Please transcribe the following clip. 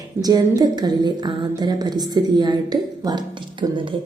ജന്തുക്കളിലെ ആന്തര പരിസ്ഥിതിയായിട്ട് വർത്തിക്കുന്നത്.